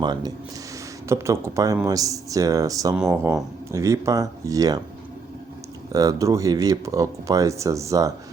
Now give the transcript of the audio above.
Тобто окупаємость самого віпа є. Другий віп окупається за